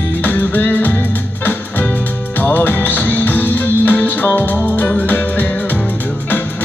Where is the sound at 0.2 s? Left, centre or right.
Left.